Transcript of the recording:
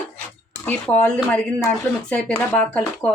ఈ పాలు మరిగిన దాంట్లో మిక్స్ అయిపోయేలా బాగా కలుపుకోవాలి.